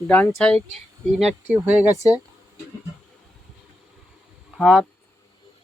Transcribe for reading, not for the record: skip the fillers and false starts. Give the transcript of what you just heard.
ডান side inactive হয়ে গেছে। হাত।